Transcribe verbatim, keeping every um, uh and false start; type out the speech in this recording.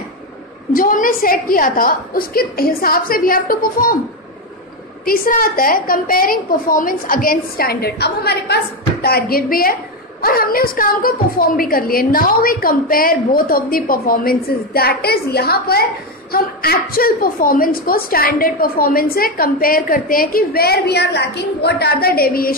जो हमने सेट किया था उसके हिसाब से we have to perform. तीसरा आता है comparing performance against standard. अब हमारे पास टारगेट भी है और हमने उस काम को परफॉर्म भी कर लिया। Now we compare both of the performances, that is यहाँ पर हम एक्चुअल परफॉर्मेंस को स्टैंडर्ड परफॉर्मेंस से कंपेयर करते हैं कि where we are lacking, what are the deviation.